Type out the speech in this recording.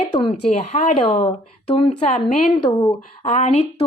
तुमचे हाडं, तुमचा मेंदू आणि.